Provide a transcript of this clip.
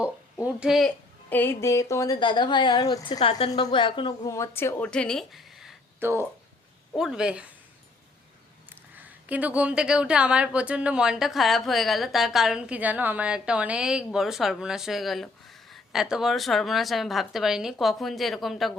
উঠে এই দে তোমাদের দাদাভাই আর হচ্ছে তাতানবাবু এখনও ঘুমোচ্ছে, ওঠেনি, তো উঠবে। কিন্তু ঘুম থেকে উঠে আমার প্রচণ্ড মনটা খারাপ হয়ে গেল। তার কারণ কি জানো, আমার একটা অনেক বড় সর্বনাশ হয়ে গেল। এত বড় সর্বনাশ আমি ভাবতে পারিনি কখন যে এরকমটা।